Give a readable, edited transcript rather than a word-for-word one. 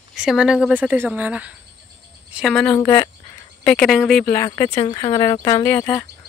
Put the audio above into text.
Semano hwnkhe bwsa twi chwng aro. Semano hwnkhe bekereng ri bwla hwnkhe chwng hangrai rok tangliya tha.